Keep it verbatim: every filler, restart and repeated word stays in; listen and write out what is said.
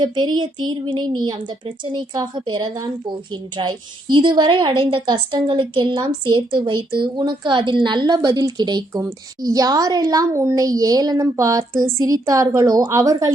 பெரிய தீர்வினை நீ அந்த பிரச்சனைக்காக பெறதான் போகின்றாய். இதுவரை அடைந்த கஷ்டங்களுக்கெல்லாம் சேர்த்து வைத்து உனக்கு அதில் நல்ல பதில் கிடைக்கும். யாரெல்லாம் உன்னை ஏளனம் பார்த்து சிரித்தார்களோ அவர்கள்.